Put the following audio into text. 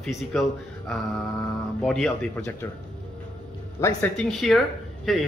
Physical body of the projector. Light setting here. Here.